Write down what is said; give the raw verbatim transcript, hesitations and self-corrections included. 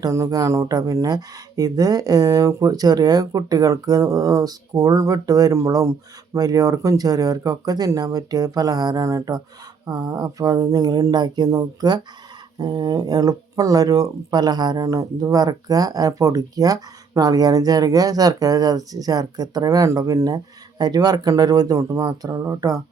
ഒന്ന് കാണൂ കേട്ടോ. പിന്നെ ഇത് ചെറിയ കുട്ടികൾക്ക് സ്കൂൾ വിട്ട് വരുമ്പോഴും വലിയവർക്കും ചെറിയവർക്കും ഒക്കെ തിന്നാൻ പറ്റിയ പലഹാരമാണ് കേട്ടോ. അപ്പോൾ അത് നിങ്ങൾ ഉണ്ടാക്കി നോക്കുക. എളുപ്പമുള്ളൊരു പലഹാരമാണ് ഇത്. വറുക്കുക, പൊടിക്കുക, നാളികേരം ചിരകുക, ശർക്കര ചതച്ച് ചേർക്കുക, ഇത്രയേ വേണ്ടൂ. പിന്നെ അരി വറുക്കേണ്ട ഒരു ബുദ്ധിമുട്ട് മാത്രമേ ഉള്ളൂ കേട്ടോ.